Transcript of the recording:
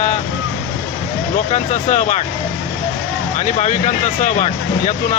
लोकांचा सहभाग आणि भाविकांचा सहभाग यातून.